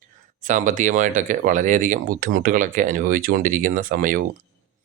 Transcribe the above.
സാമ്പത്തികമായിട്ടൊക്കെ വളരെയധികം ബുദ്ധിമുട്ടുകളൊക്കെ അനുഭവിച്ചുകൊണ്ടിരിക്കുന്ന സമയവും.